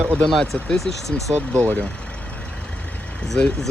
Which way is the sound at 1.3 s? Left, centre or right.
Right.